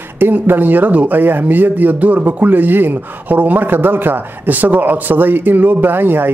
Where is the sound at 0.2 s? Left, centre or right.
Right.